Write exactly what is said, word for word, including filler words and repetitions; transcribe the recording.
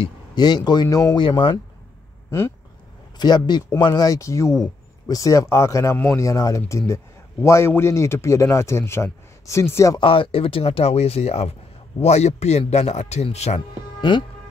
You ain't going nowhere, man. Hmm? For a big woman like you, we say you have all kind of money and all them things there. Why would you need to pay Donna attention? Since you have all everything at all where you say you have, why you paying Donna attention? Hmm?